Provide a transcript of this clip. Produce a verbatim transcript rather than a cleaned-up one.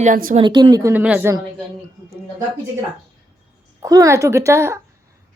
মানে কিন্নি কুন্দ মিনা জন। খুলো না একটু গেটটা।